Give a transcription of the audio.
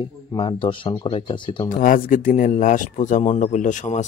মার দর্শন করাইতাছি তোমরা। আজকের দিনের লাস্ট পূজা মণ্ডপ হইল সমাজ।